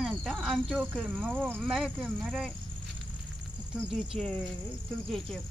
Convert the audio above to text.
ད་ཨ་མཆོག་གིས་མི་གོ། མིག་གིས་མི་རིག། ཐུགས་རྗེ་ཆེ། ཐུགས་རྗེ་ཆེ།